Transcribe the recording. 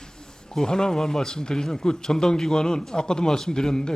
그 하나만 말씀드리면 그 전담기관은 아까도 말씀드렸는데.